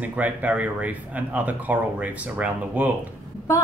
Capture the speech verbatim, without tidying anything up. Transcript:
The Great Barrier Reef and other coral reefs around the world. But